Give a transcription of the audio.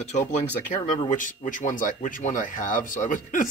The Topelings, I can't remember which one I have, so I was gonna